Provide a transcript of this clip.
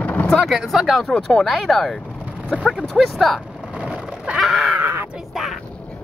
It's like going through a tornado. It's a freaking twister. Ah, twister.